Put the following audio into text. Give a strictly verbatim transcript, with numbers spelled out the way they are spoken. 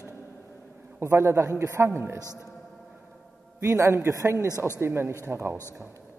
Und weil er darin gefangen ist, wie in einem Gefängnis, aus dem er nicht heraus kann.